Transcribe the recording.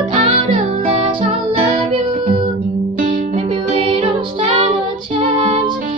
Out the less I love you. Maybe we don't stand a chance.